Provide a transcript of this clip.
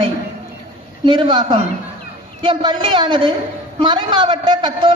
நிர்வாகம். எம் பள்ளியானது மறைமாவட்ட.